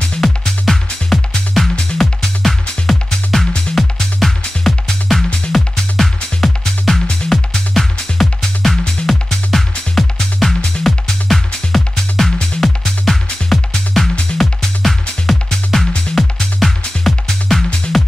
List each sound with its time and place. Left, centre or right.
0.2 s music: centre